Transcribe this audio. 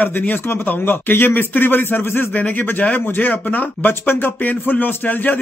कर देनी है। उसको मैं बताऊंगा कि ये मिस्त्री वाली सर्विसेज देने के बजाय मुझे अपना बचपन का पेनफुल नॉस्टैल्जिया।